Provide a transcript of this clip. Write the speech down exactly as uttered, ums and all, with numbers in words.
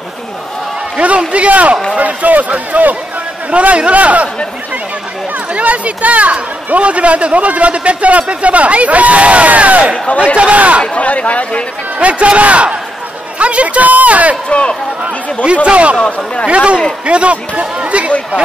계속 움직여. 사십 초, 사십 초. 일어나, 일어나. 가져갈 수 있다. 넘어지면 안 돼, 넘어지면 안 돼. 백 잡아, 백 잡아. 나이스! 백 잡아! 리커버리 가야지. 백 잡아! 삼십 초! 이십오 초. 계속, 계속 움직여.